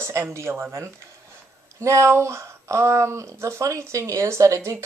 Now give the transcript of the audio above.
MD-11. Now, the funny thing is that it did